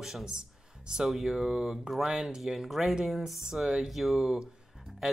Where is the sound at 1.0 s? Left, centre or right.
Centre.